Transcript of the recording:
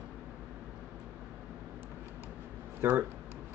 Third.